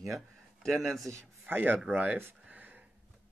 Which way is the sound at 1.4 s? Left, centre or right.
Right.